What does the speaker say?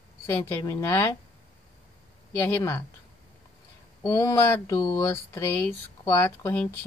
Sem terminar e arremato. Uma, duas, três, quatro correntinhas.